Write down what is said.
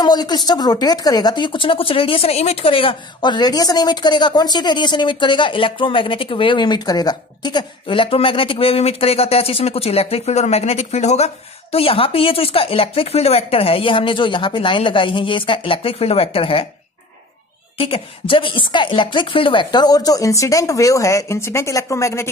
Molecules जब rotate करेगा तो ये कुछ ना कुछ रेडिएशन इमिट करेगा, और रेडिएशन इमिट करेगा, कौन सी रेडिएशन इमिट करेगा, electromagnetic wave emit करेगा, ठीक है। तो electromagnetic wave emit करेगा तो ऐसे इसमें कुछ इलेक्ट्रिक फील्ड और मैग्नेटिक फील्ड होगा। तो यहाँ पे ये जो इसका electric field vector है, ये हमने जो यहाँ पे लाइन लगाई है ये इसका electric field vector है, ठीक है। जब इसका electric field vector और जो इंसिडेंट वेव है, इंसिडेंट इलेक्ट्रोमैग्नेटिक